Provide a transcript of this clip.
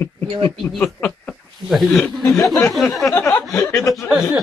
Велопедисты.